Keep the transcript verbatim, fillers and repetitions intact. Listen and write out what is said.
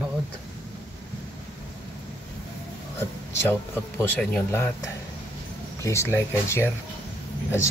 At shout out po sa inyong lahat. Please like and share. And